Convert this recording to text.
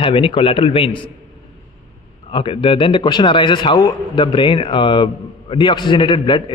Have any collateral veins. Okay, then the question arises how the brain deoxygenated blood